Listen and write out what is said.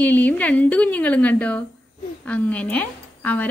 കിളിയും രണ്ട് കുഞ്ഞുങ്ങളും കണ്ടോ? അങ്ങനെ.